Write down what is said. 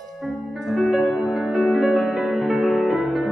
(no speech)